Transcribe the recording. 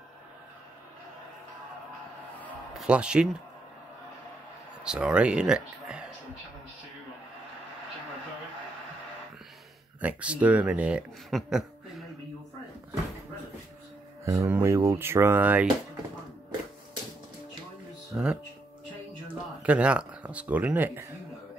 Flashing. That's alright, isn't it? Exterminate. And we will try. Look at that. That's good, isn't it?